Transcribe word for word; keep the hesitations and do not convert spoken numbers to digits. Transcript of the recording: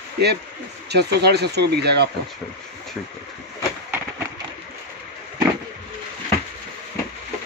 ये छः सौ साढ़े छः सौ का बिक जाएगा आपका। अच्छा अच्छा, ठीक है ठीक।